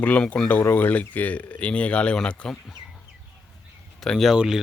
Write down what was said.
உள்ளம் கொண்ட உறவுகளுக்கு இனிய காலை வணக்கம். தஞ்சாவூரில்.